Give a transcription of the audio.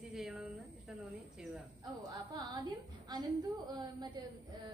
ചെയ്യണമെന്ന് ഇഷ്ടം തോന്നി ചെയ്തതാണ്. ഓ, അപ്പൊ ആദ്യം അനന്തു മറ്റേ.